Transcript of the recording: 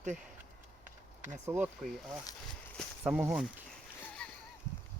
Не солодкої, а самогонки.